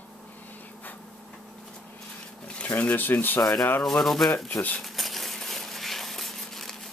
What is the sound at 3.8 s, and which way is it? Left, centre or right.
Speech, centre.